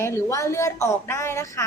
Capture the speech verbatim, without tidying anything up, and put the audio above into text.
หรือว่าเลือดออกได้นะคะ